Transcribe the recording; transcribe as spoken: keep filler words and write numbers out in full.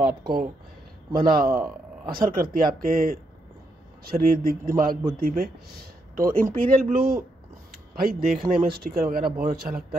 आपको मना असर करती है आपके शरीर, दिमाग, बुद्धि पे। तो इम्पीरियल ब्लू भाई देखने में स्टिकर वगैरह बहुत अच्छा लगता है।